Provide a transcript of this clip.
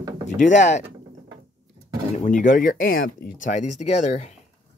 If you do that, and when you go to your amp, you tie these together.